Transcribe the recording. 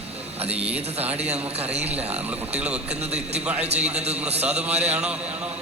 അത് ഏത് താടിയാ നമുക്കറിയില്ല. നമ്മൾ കുട്ടികൾ വെക്കുന്നത് ഇത്തിബാ ചെയ്യുന്നത് നമ്മുടെ ഉസ്താദുമാരെയാണോ?